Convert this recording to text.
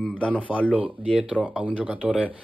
Danno fallo dietro a un giocatore.